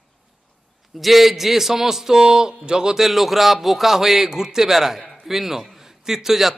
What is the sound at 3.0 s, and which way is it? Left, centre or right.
A man's voice, centre.